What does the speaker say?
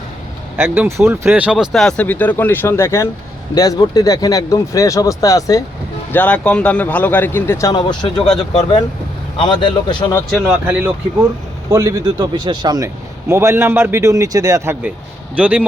একদম full fresh অবস্থায় আছে। ভিতরে কন্ডিশন দেখেন, ড্যাশবোর্ডটি দেখেন, একদম ফ্রেশ অবস্থায় আছে। যারা কম দামে ভালো গাড়ি কিনতে চান, অবশ্যই যোগাযোগ করবেন। আমাদের লোকেশন হচ্ছে নোয়াখালী লক্ষ্মীপুর, পল্লী বিদ্যুৎ অফিসের সামনে। মোবাইল নাম্বার ভিডিওর নিচে দেওয়া থাকবে। যদি।